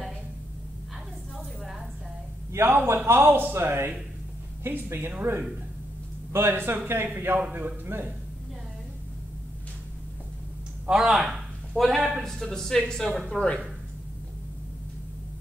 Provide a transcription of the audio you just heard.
I just told you what I'd say. Y'all would all say, he's being rude. But it's okay for y'all to do it to me. No. All right. What happens to the 6 over 3?